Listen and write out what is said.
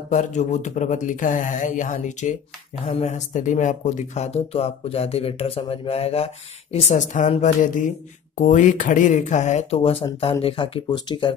पर जो बुध पर्वत लिखा है यहाँ नीचे, यहाँ मैं हस्तली में आपको दिखा दूं तो आपको ज़्यादा बेटर समझ में आएगा। इस स्थान पर यदि कोई खड़ी रेखा है तो वह संतान रेखा की पुष्टि कर।